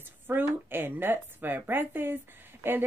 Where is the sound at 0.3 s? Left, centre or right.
Right.